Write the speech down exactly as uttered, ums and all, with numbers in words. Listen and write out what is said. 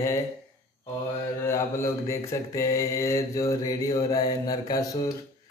है। और आप लोग देख सकते हैं ये जो रेडी हो रहा है नरकासुर।